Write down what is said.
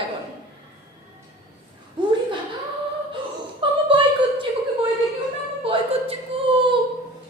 এখন। ওরে বাবা, আমার ভয় করছে, ওকে ভয় দেখিও না, আমার ভয় করছে খুব।